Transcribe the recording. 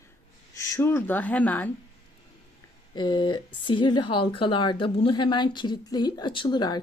Şurada hemen sihirli halkalarda bunu hemen kilitleyin, açılır.